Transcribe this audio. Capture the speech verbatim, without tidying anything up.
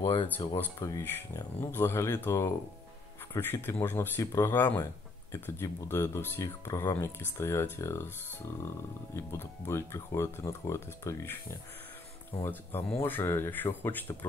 Відбуваються у вас сповіщення. Ну, взагалі-то включити можна всі програми, і тоді буде до всіх програм, які стоять, і будуть, будуть приходити, надходити сповіщення. От. А може, якщо хочете,